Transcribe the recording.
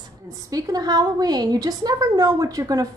And speaking of Halloween, you just never know what you're going to